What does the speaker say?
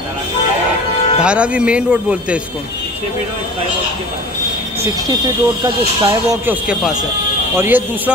Dharavi main road बोलते हैं इसको। 60 फीट रोड का जो स्काई वॉक है उसके पास है। और ये दूसरा।